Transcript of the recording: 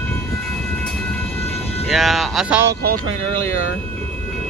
Yeah, I saw a coal train earlier.